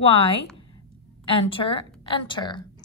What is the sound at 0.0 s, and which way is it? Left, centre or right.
A woman's voice, centre.